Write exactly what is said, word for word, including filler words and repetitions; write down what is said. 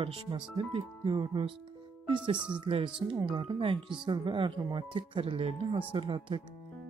Barışmasını bekliyoruz. Biz de sizler için onların en güzel ve en romantik karelerini hazırladık.